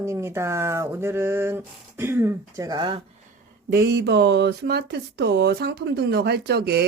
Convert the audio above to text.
입니다. 오늘은 제가 네이버 스마트 스토어 상품 등록할 적에